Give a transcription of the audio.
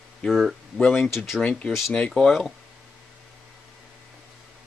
You're willing to drink your snake oil?